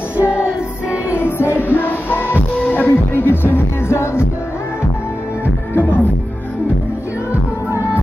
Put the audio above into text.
Everybody get your hands up. Come on.